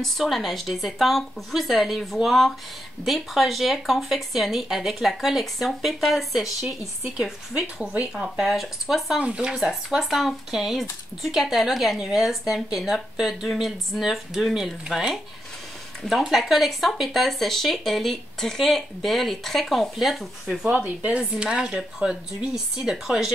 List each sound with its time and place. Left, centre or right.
0.0 s speech: centre
8.5 s speech: centre
9.2 s speech: centre
9.6 s speech: centre
20.7 s speech: right